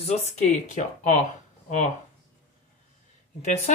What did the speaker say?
Desosquei aqui, ó, ó, ó. Então é só